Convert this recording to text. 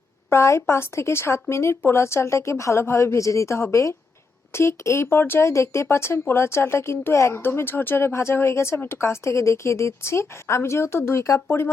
প্রায় 5 থেকে 7 মিনিট পোলার চালটাকে ভালোভাবে ভেজে নিতে হবে। ঠিক এই পর্যায়ে দেখতে পাচ্ছেন পোলার চালটা কিন্তু একদমই ঝরঝরে ভাজা হয়ে গেছে। আমি একটু কাছ থেকে দেখিয়ে দিচ্ছি। আমি যেহেতু 2 কাপ পরিমাণ